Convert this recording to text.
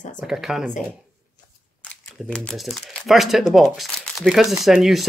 Like a cannonball. The main business. First hit the box. So because this is a new